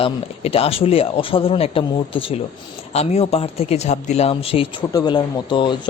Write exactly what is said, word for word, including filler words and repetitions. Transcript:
এটা আসলে অসাধারণ একটা মুহূর্ত ছিল। আমিও পাহাড় থেকে ঝাঁপ দিলাম সেই ছোটোবেলার মতো।